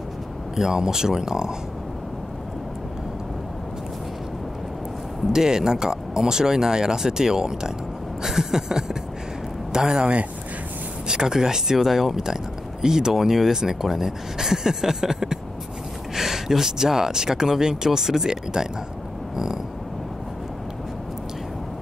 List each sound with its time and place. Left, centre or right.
0.6 s speech: centre
5.3 s speech: centre
11.1 s speech: centre
19.3 s a sound: centre